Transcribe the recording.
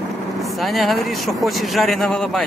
Саня говорит, что хочет жареного лобанчика.